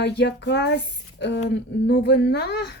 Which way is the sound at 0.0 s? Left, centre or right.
Left.